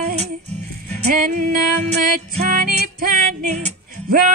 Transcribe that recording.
And I'm a tiny penny.